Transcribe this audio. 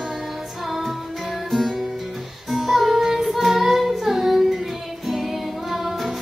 เท่านั้น ใต้แสงจันทร์มีเพียงเรา